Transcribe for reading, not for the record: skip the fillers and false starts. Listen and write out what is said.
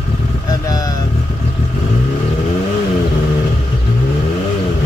En.